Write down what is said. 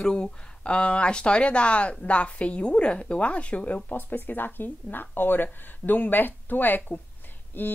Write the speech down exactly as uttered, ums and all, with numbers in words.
Uh, A História da, da Feiura, eu acho, eu posso pesquisar aqui na hora, do Umberto Eco. E